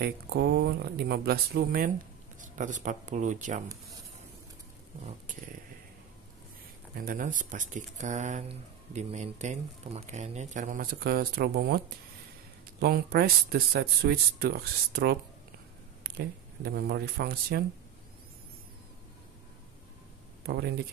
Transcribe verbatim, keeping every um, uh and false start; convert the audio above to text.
Eco lima belas lumen, seratus empat puluh jam. Oke. Maintenance, pastikan di maintain pemakaiannya. Cara memasuk ke strobo mode, long press the side switch to access strobe. Oke, ada memory function, power indicator.